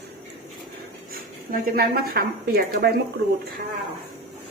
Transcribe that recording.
หลังจากนั้นมะขามเปียกกับใบมะกรูดค่ะ